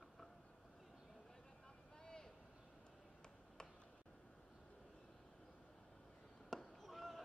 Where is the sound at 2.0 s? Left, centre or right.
Centre.